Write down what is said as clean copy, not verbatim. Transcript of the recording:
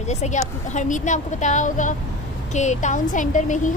जैसा कि आप हरमीत ने आपको बताया होगा कि टाउन सेंटर में ही।